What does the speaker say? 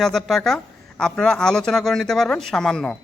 হাজার টাকা। আপনারা আলোচনা করে নিতে পারবেন সামান্য।